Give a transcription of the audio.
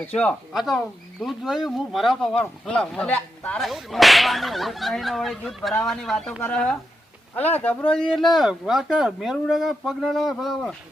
છો. આ તો દૂધ જોયું, હું ભરાવતો વાળો ભલા. અલ્યા, તારે ભરાવાની હોશ નહીં ને વળી દૂધ ભરાવાની વાતો કરે હે. અલા જબરોજી, એટલે વાત કર, મેરું ડગા પગ ના લાવે ભલા.